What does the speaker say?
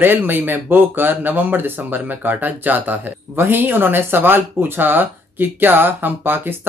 अप्रैल मई में बोकर नवंबर दिसंबर में काटा जाता है। वहीं उन्होंने सवाल पूछा कि क्या हम पाकिस्तान।